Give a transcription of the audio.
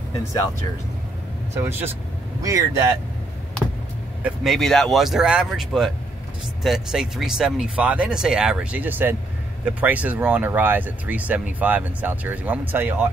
in South Jersey. So it's just weird that if maybe that was their average, but just to say 375, they didn't say average. They just said the prices were on the rise at 375 in South Jersey. Well, I'm going to tell you,